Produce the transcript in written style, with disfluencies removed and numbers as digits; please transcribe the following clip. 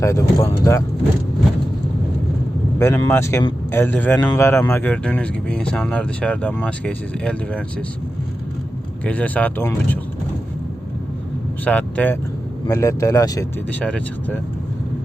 Bu konuda. Benim maskem, eldivenim var ama gördüğünüz gibi insanlar dışarıda maskesiz, eldivensiz. Gece saat 10.30. Bu saatte millet telaş etti, dışarı çıktı.